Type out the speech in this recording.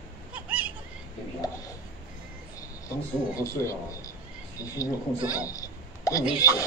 丽萍，当时我喝醉了，情绪没有控制好，不好意思。